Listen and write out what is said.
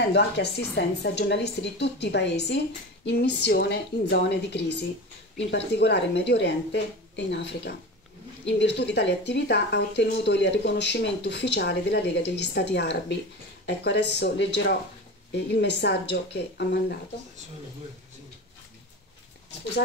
Anche assistenza a giornalisti di tutti i paesi in missione in zone di crisi, in particolare in Medio Oriente e in Africa. In virtù di tali attività ha ottenuto il riconoscimento ufficiale della Lega degli Stati Arabi. Ecco, adesso leggerò il messaggio che ha mandato. Scusate.